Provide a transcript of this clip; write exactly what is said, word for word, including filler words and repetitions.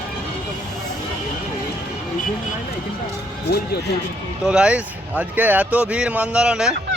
তো গাইস, আজকে এত ভিড় মান্দারণে।